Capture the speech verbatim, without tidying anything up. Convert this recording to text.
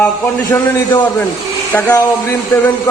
কন্ডিশনে নিতে পারবেন। টাকা অগ্রিম পেমেন্ট।